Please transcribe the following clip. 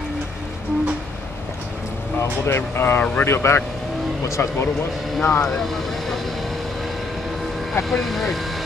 Will they radio back what size boat it was? Nah. I put it in rig.